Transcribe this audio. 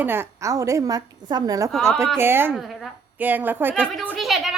นะเอาได้มักซ้ำนั่นแล้วค่อยเอาไปแกง เออเห็นแล้ว แกงแล้วค่อย เราไปดูที่เห็ดอะไร